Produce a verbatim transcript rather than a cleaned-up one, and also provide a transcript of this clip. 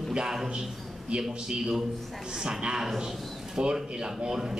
Curados y hemos sido sanados por el amor de